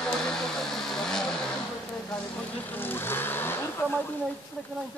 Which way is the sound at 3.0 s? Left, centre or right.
Left.